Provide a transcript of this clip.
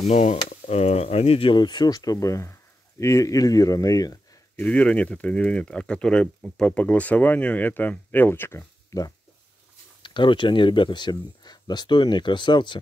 Но они делают все, чтобы... И Эльвира, Эльвира нет, это не нет, а которая по голосованию, это Элочка, да. Короче, они, ребята, все достойные, красавцы.